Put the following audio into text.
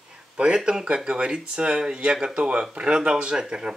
Поэтому, как говорится, я готова продолжать работать.